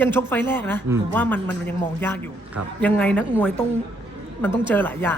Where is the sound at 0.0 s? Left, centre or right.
Centre.